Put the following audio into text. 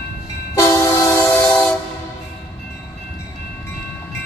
(no speech)